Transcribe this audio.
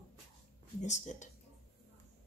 Missed it.